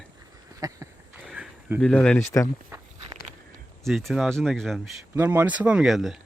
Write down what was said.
Bilal eniştem. Zeytin ağacın da güzelmiş. Bunlar Manisa'dan mı geldi?